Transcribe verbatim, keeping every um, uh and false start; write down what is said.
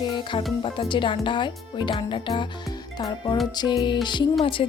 খারকুন পাতার যে ডান্ডা হয় ওই ডান্ডাটা, তারপর হচ্ছে শিং মাছের।